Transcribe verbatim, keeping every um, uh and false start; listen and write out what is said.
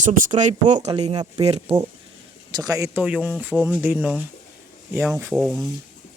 Subscribe po, Kalingap Peer po. Tsaka ito yung foam din, no. Yung foam.